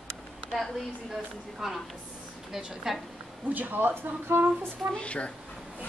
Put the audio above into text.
That leaves and goes into the con office eventually. In fact, would you haul it to the con office for me? Sure.